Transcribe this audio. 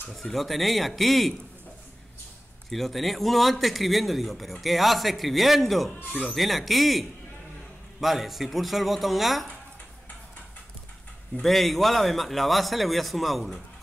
Pues si lo tenéis aquí. Si lo tenéis, uno antes escribiendo, digo, ¿pero qué hace escribiendo? Si lo tiene aquí. Vale, si pulso el botón A, B igual a B más, la base le voy a sumar 1.